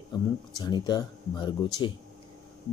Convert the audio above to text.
અમુક જાણીતા માર્ગો છે.